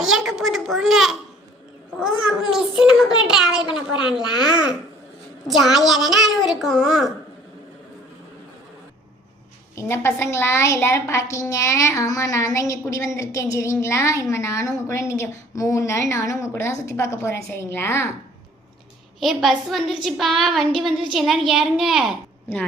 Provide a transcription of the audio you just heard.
இருக்க போது போங்க. ஓ, அப்ப மிஸ் நம்ம கூட டிராவல் பண்ண போறாங்களா? ஜாலியா தானே அனு இருக்கும். என்ன பசங்களா எல்லாரும் பார்க்கிங்க? ஆமாம், நான் தான் இங்கே குடி வந்திருக்கேன், சரிங்களா? இனிமே நானும் உங்கள் கூட இன்றைக்கி 3 நாள் நானும் உங்கள் கூட தான் சுற்றி பார்க்க போகிறேன், சரிங்களா? ஏ, பஸ் வந்துருச்சுப்பா, வண்டி வந்துருச்சு, எல்லாரும் ஏறுங்க. நான்.